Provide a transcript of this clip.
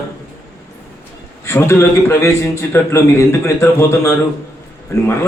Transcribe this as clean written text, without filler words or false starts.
శోధనలోకి ప్రవేశించేటట్లు మీరు ఎందుకు నిద్రపోతున్నారు అని మరలా.